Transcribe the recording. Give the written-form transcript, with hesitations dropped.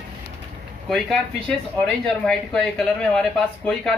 Koi carp fishes orange और white का colour में हमारे पास कोई कार्प।